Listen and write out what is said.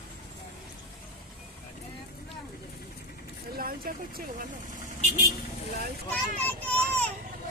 লাল চা করছে ভালো, লাল।